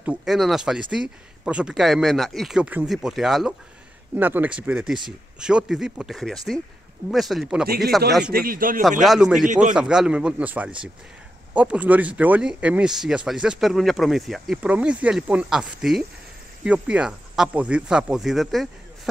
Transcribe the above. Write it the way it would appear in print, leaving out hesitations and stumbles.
Του έναν ασφαλιστή, προσωπικά εμένα ή και οποιονδήποτε άλλο, να τον εξυπηρετήσει σε οτιδήποτε χρειαστεί. Μέσα λοιπόν από εκεί θα βγάλουμε λοιπόν την ασφάλιση. Όπως γνωρίζετε όλοι, εμείς οι ασφαλιστές παίρνουμε μια προμήθεια. Η προμήθεια λοιπόν αυτή, η οποία θα αποδίδεται,